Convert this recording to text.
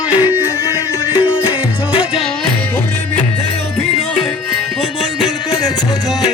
কোমল মনে করেছ জয়। করে মিথ্যে অভিনয়, কোমল মন করেছ জয়।